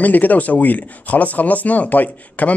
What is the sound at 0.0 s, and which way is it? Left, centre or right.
Speech, left.